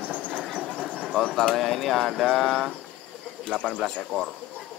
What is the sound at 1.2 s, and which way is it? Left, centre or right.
Speech, centre.